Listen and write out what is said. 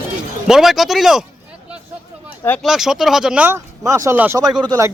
বড় ভাই কত নিল? 1,17,000 না? মাশাআল্লাহ, সবাই গরুতে লাইক।